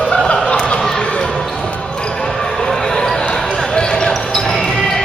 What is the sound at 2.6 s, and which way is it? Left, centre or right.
Basketball bounce, centre.